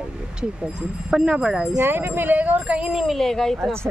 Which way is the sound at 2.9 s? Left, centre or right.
Centre.